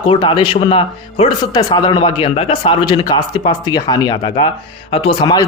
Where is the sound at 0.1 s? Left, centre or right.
Left.